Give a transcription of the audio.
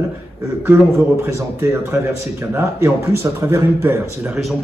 que l'on veut représenter à travers ces kanas et en plus à travers une paire. C'est la raison.